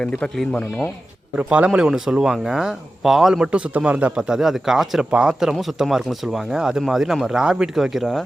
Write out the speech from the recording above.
கண்டிப்பாக க்ளீன் பண்ணணும். ஒரு பழமொழி ஒன்று சொல்லுவாங்க, பால் மட்டும் சுத்தமாக இருந்தால் பத்தாது, அது காய்ச்சுற பாத்திரமும் சுத்தமாக இருக்கும்னு சொல்லுவாங்க. அது மாதிரி நம்ம ரேபிட்க்கு வைக்கிற